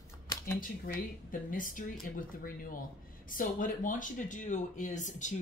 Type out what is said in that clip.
Integrate the mystery with the renewal. So what it wants you to do is to